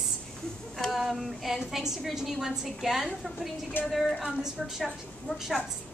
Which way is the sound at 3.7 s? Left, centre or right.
Left.